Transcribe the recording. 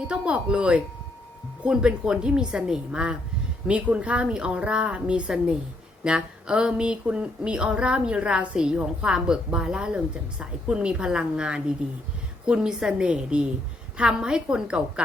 ต้องบอกเลย คุณเป็นคนที่มีเสน่ห์มาก มีคุณค่ามีออร่า มีเสน่ห์นะ มีออร่า มีราศีของความเบิกบานร่าเริงแจ่มใส คุณมีพลังงานดีๆ คุณมีเสน่ห์ดีทำให้คนเก่า